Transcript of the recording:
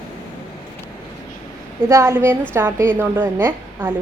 ഇത് ആലുവയിൽ നിന്ന് സ്റ്റാർട്ട് ചെയ്യുന്നതുകൊണ്ട് തന്നെ ആലുവ.